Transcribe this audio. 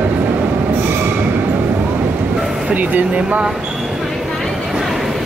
Fordi det er nemmere.